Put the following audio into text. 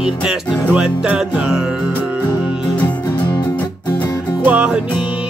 Is een grote nerd. Qua.